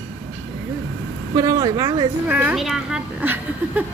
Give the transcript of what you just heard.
มันอร่อยมากเลยใช่ไหม ไม่ได้ครับ